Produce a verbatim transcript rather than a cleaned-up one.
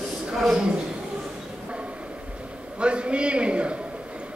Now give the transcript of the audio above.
Скажу тебе. Возьми меня.